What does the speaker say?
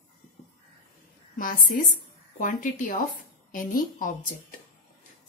Mass is quantity of any object.